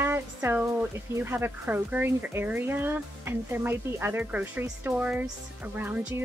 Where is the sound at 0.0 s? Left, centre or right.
Centre.